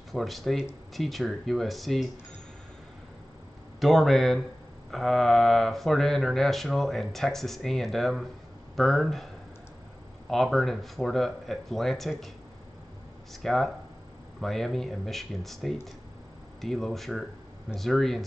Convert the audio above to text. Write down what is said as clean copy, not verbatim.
Florida State. Teacher, USC. Doorman, Florida International and Texas A&M. Burned, Auburn and Florida Atlantic. Scott, Miami and Michigan State. D. Loescher, Missouri and